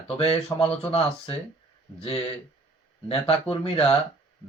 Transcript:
তবে সমালোচনা আসছে যে নেতাকর্মীরা।